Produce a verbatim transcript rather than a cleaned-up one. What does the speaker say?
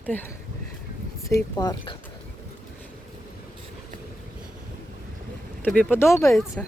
Цей парк. Тобі подобається?